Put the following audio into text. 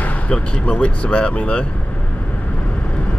Got to keep my wits about me though.